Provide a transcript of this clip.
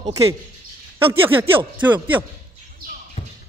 오케이. 형 뛰어, 그냥 뛰어. 재호 형 뛰어.